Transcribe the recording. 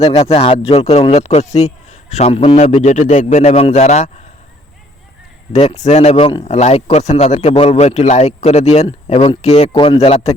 কাছে হাত জোড় করে অনুরোধ করছি, সম্পূর্ণ ভিডিওটি দেখবেন এবং যারা দেখছেন এবং লাইক করছেন তাদেরকে বলবো একটু লাইক করে দিয়েন এবং কে কোন জেলা থেকে।